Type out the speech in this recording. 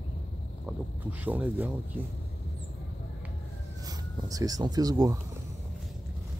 Olha o puxão legal aqui. Não sei se não fisgou.